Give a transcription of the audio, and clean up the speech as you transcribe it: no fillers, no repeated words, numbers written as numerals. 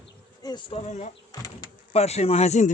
І ставимо перший магазин.